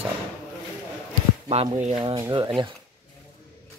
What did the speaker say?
30 ngựa nha.